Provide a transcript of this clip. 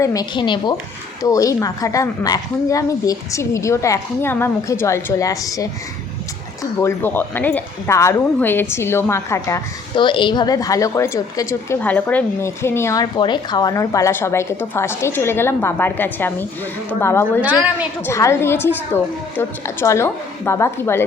মেখে নেব। তো এই মাখাটা এখন যে আমি দেখছি ভিডিওটা, এখনই আমার মুখে জল চলে আসছে, কি বলবো, মানে দারুণ হয়েছিল মাখাটা। তো এইভাবে ভালো করে চটকে চটকে ভালো করে মেখে নেওয়ার পরে খাওয়ানোর পালা সবাইকে। তো ফার্স্টেই চলে গেলাম বাবার কাছে আমি। তো বাবা বলছে ঝাল দিয়েছিস তো? তো চলো বাবা কি বলে।